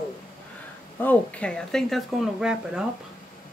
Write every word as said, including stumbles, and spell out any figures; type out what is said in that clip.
Okay, I think that's gonna wrap it up.